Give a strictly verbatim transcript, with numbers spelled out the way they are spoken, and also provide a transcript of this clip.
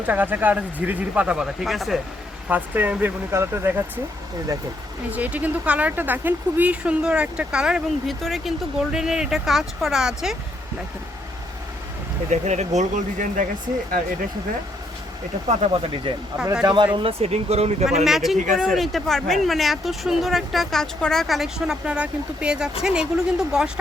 চাকা চাকা আর ঝিরি ঝিরি পাতা পাতা, ঠিক আছে? ফার্স্টে আমি বেগুনি কালারটা দেখাচ্ছি, এই দেখেন। এই যে এটা কিন্তু কালারটা দেখেন, খুবই সুন্দর একটা কালার এবং ভিতরে কিন্তু গোল্ডেনের এটা কাজ করা আছে, দেখেন। এই দেখেন, এটা গোল গোল ডিজাইন দেখাচ্ছি, আর এটার সাথে এটা পাতা পাতা ডিজাইন। আপনারা জামার অন্য সেটিং করেও নিতে পারেন, মানে ম্যাচিং করেও নিতে পারবেন। মানে এত সুন্দর একটা কাজ করা কালেকশন আপনারা কিন্তু পেয়ে যাচ্ছেন। এগুলো কিন্তু গসটা।